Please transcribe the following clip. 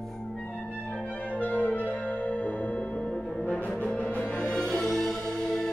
(no speech)